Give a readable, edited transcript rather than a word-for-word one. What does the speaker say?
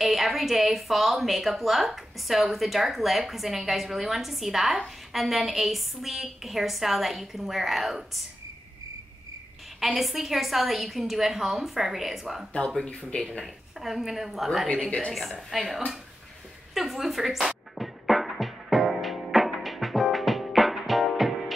A everyday fall makeup look, so with a dark lip, because I know you guys really want to see that, and then a sleek hairstyle that you can wear out. And a sleek hairstyle that you can do at home for every day as well. That'll bring you from day to night. I'm gonna love editing We're really good this. together. I know. The bloopers.